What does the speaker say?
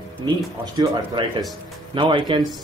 Knee osteoarthritis. Now I can